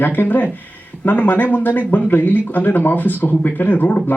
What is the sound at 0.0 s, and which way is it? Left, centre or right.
Speech, left.